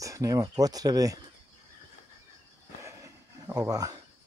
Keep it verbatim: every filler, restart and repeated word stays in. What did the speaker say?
Nema potrebe. Ova.